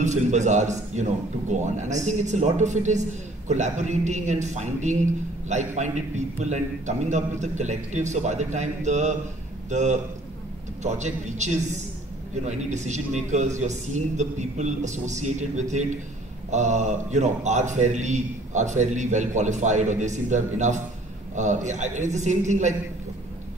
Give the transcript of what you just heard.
Film bazaars, to go on. And I think it's a lot of it is collaborating and finding like-minded people and coming up with a collective. So by the time the project reaches, any decision makers, you're seeing the people associated with it, are fairly well qualified, or they seem to have enough. It's the same thing like.